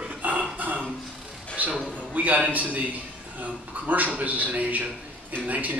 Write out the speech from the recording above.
So we got into the commercial business in Asia in 19.